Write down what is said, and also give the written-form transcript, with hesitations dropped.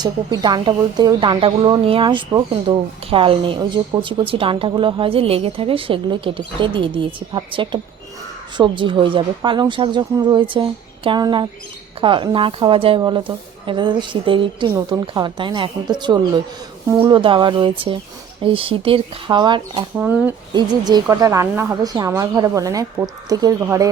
কপির ডানটা বলতে ওই ডানটাগুলো নিয়ে আসবো, কিন্তু খেয়াল নেই। ওই যে কচি কচি ডানটাগুলো হয় যে লেগে থাকে, সেগুলো কেটে কেটে দিয়ে দিয়েছি। ভাবছি একটা সবজি হয়ে যাবে। পালং শাক যখন রয়েছে কেননা না খাওয়া যায় বলো তো? এটা তো শীতের একটি নতুন খাবার, তাই না? এখন তো চললোই। মূলো দেওয়া রয়েছে। এই শীতের খাবার এখন এই যে যে কটা রান্না হবে সে আমার ঘরে বলে না, প্রত্যেকের ঘরে।